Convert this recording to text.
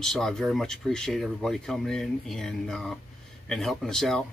So I very much appreciate everybody coming in and helping us out.